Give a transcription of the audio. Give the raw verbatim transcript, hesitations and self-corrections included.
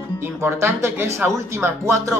Importante que esa última cuatro.